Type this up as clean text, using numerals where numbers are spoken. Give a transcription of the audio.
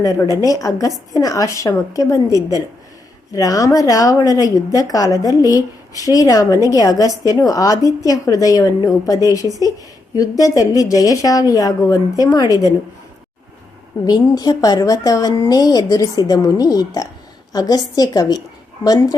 ಲಕ್ಷ್ಮಣರೊಡನೆ ಅಗಸ್ತ್ಯನ ಆಶ್ರಮಕ್ಕೆ ಬಂದಿದ್ದನು. ರಾಮ ರಾವಣರ ಯುದ್ಧ ಕಾಲದಲ್ಲಿ ಶ್ರೀರಾಮನಿಗೆ ಅಗಸ್ತ್ಯನು ಆದಿತ್ಯ ಹೃದಯವನ್ನು ಉಪದೇಶಿಸಿ ಯುದ್ಧದಲ್ಲಿ ಜಯಶಾಲಿಯಾಗುವಂತೆ ಮಾಡಿದನು. ವಿಂಧ್ಯ ಪರ್ವತವನ್ನೇ ಎದುರಿಸಿದ ಮುನಿ ಈತ. ಅಗಸ್ತ್ಯ ಕವಿ. ಮಂತ್ರ.